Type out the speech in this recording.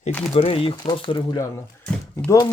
Який бере їх просто регулярно. До